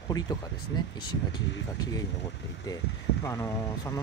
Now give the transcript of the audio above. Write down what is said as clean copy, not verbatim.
堀とかですね、石垣がきれいに残っていて、三